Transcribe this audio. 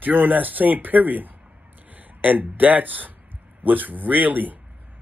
During that same period. And that's what's really